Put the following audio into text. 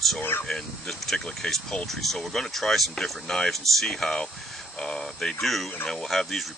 Or in this particular case, poultry. So we're going to try some different knives and see how they do, and then we'll have these.